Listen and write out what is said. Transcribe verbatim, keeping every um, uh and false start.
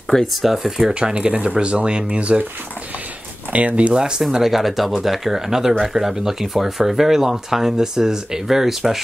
Great stuff if you're trying to get into Brazilian music. And the last thing that I got at Double Decker, another record I've been looking for for a very long time. This is a very special